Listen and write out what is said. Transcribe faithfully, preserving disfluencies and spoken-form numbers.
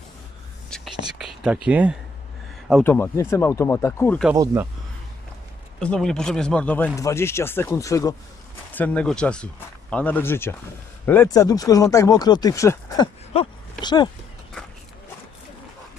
Czyki, czyki. Takie. Automat. Nie chcemy automata. Kurka wodna. Znowu niepotrzebnie zmarnowałem dwadzieścia sekund swojego cennego czasu. A nawet życia. Leca dupsko, że mam tak mokro od tych prze... prze...